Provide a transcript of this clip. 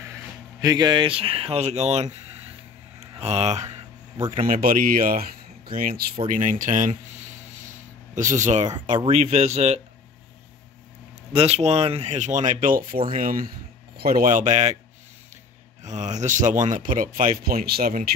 Hey guys, how's it going? Working on my buddy Grant's 4910. This is a revisit. This one is one I built for him quite a while back. This is the one that put up 5.72.